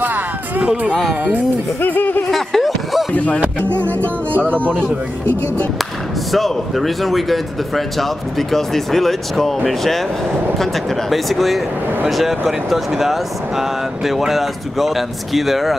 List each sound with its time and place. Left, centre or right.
0.0 s music: right
1.8 s a sound: left
2.3 s a sound: centre
3.1 s speech: left
3.3 s music: right
4.3 s speech: right
6.3 s speech: centre